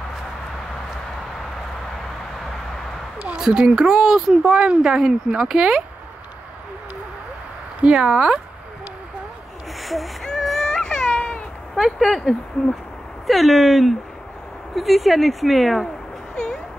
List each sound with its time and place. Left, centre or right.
3.3 s speech: centre
4.6 s speech: right
7.8 s speech: right
9.8 s a sound: centre
10.4 s baby cry: centre
10.7 s baby cry: left
11.7 s speech: centre